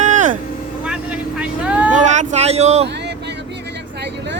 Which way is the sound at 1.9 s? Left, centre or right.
Right.